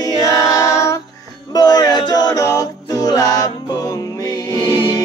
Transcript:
Boya jonok tu lambungmi.